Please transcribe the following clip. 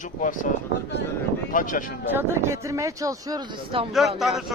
Çocuk varsa kaç yaşında? Çadır getirmeye çalışıyoruz İstanbul'dan. Dört tane.